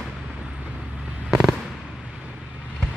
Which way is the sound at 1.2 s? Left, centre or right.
Centre.